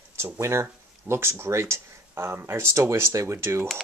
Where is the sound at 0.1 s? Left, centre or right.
Right.